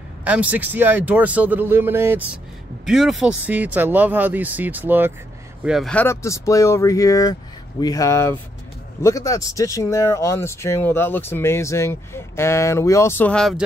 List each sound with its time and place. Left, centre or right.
0.2 s speech: centre